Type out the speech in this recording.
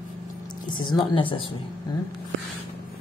It is not necessary.